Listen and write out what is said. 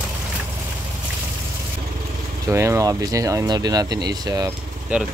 So ayan mga business, ang in-order natin is 30.